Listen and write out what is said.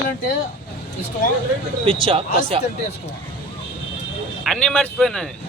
అంటే ఇష్టం. పిచ్చ కస. ఆస్తి అంటే ఇష్టం. అన్నీ మర్చిపోయినా నేను.